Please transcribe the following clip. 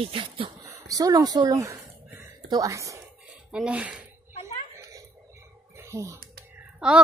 Arigato. Sulong-sulong to us. And then, hey.